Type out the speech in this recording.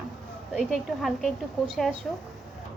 তো এটা একটু হালকা একটু কষে আসুক।